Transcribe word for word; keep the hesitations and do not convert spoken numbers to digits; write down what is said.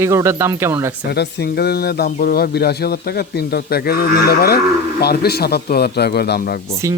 এই গরুটার দাম কেমন রাখছেন? এটা সিঙ্গেল নিলে দাম পড়বে ভাই বিরাশি হাজার টাকা, তিনটার প্যাকেজ নিলে পারে পার পিস সাতাত্তর হাজার টাকা করে দাম রাখবো।